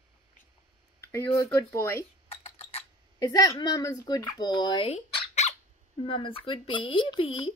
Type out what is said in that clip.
Are you a good boy? Is that Mama's good boy? Mama's good baby.